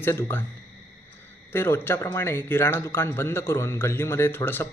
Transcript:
दुकान. ते रोजच्याप्रमाणे किराणा दुकान बंद करून गल्लीमध्ये थोडंसं.